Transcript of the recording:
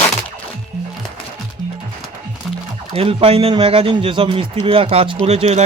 এলপাইনের magazine, যেসব মিস্ত্রিরা কাজ করেছে এর।